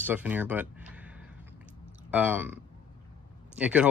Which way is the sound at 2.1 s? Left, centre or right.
Centre.